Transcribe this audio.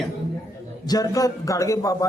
जर का गाडगे बाबा.